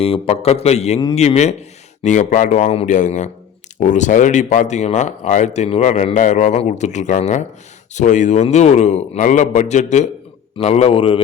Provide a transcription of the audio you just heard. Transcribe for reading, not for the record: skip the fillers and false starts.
நீங்கள் பக்கத்தில் எங்கேயுமே நீங்கள் பிளாட் வாங்க முடியாதுங்க. ஒரு சதுரடி பார்த்தீங்கன்னா 1500 2000 ரூவா தான் கொடுத்துட்ருக்காங்க. ஸோ இது வந்து ஒரு நல்ல பட்ஜெட்டு, நல்ல ஒரு.